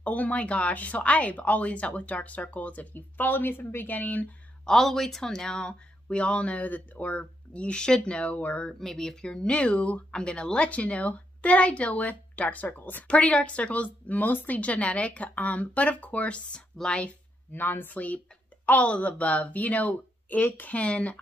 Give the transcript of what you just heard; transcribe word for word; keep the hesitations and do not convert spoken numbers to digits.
Oh my gosh. So I've always dealt with dark circles. If you follow me from the beginning all the way till now, we all know that, or you should know, or maybe if you're new, I'm gonna let you know that I deal with dark circles. Pretty dark circles, mostly genetic, um, but of course, life, non-sleep, all of the above. You know, it can